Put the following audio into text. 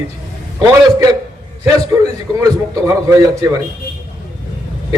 কংগ্রেসকে শেষ করে দিয়েছি, কংগ্রেস মুক্ত ভারত হয়ে যাচ্ছে এবারে।